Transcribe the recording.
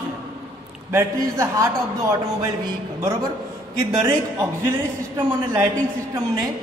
Battery is the heart of the automobile vehicle, બરોબર? કે દરેક ઓક્ઝિલરી સિસ્ટમ અને લાઇટિંગ સિસ્ટમને.